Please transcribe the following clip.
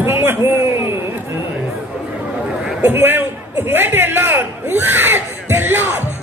When the Lord When the Lord.